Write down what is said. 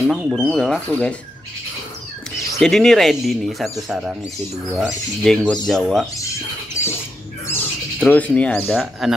Memang burung udah laku guys. Jadi ini ready nih, satu sarang isi dua jenggot Jawa. Terus nih ada anak.